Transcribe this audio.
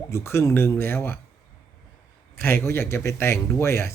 อยู่ครึ่งนึงแล้วอ่ะ ใครก็อยากจะไปแต่งด้วยอ่ะ